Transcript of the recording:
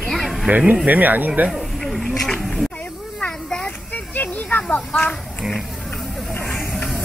매미? 매미 아닌데? 밟으면 안 돼. 쭈쭈기가 먹어. 응.